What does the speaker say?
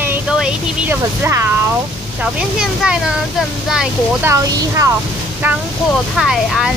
各位 ETV 的粉丝好，小编现在呢正在国道1号刚过泰安。